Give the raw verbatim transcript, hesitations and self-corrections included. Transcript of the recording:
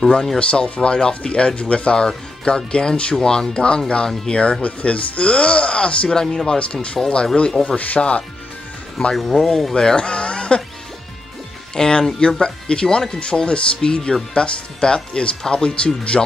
Run yourself right off the edge with our gargantuan Gongon here with his... Ugh, see what I mean about his control? I really overshot my roll there. And your if you want to control his speed, your best bet is probably to jump.